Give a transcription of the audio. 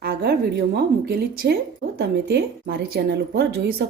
આગળ વિડીયોમાં મૂકેલી જ છે, તો તમે તે મારી ચેનલ ઉપર જોઈ શકો.